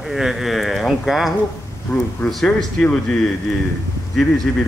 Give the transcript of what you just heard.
É um carro, pro seu estilo de dirigibilidade.